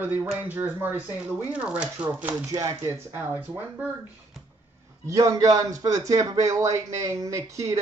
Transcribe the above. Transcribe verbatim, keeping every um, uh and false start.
The Rangers, Marty Saint Louis, and a retro for the Jackets, Alex Wennberg. Young Guns for the Tampa Bay Lightning, Nikita.